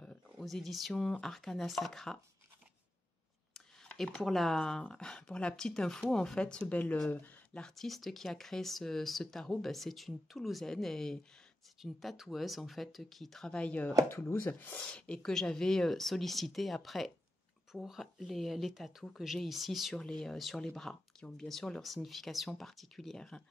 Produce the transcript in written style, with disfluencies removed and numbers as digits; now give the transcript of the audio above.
Aux éditions Arcana Sacra. Et pour la petite info, en fait, l'artiste qui a créé ce tarot, c'est une Toulousaine et c'est une tatoueuse en fait qui travaille à Toulouse et que j'avais sollicité après pour les tatous que j'ai ici sur les bras, qui ont bien sûr leur signification particulière.